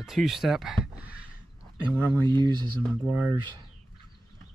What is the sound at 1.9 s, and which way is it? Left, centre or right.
Speech, centre.